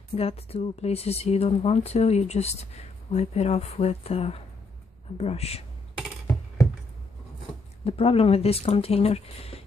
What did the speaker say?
Got to places you don't want to, you just wipe it off with a brush. The problem with this container